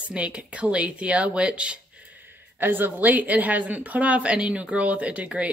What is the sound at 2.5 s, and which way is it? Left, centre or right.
Speech, right.